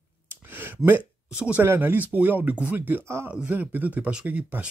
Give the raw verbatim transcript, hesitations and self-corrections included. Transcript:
Mais soki osali analyse mpo oya odécouvrir que ah, verre peut-être epasukaki parce.